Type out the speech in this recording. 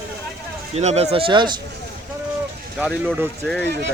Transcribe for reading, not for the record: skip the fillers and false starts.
কিনা বেচা শেষ, গাড়ি লোড হচ্ছে। এই যে।